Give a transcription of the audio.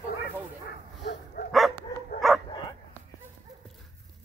Supposed to hold it. All right.